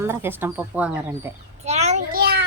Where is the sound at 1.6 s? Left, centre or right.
Right.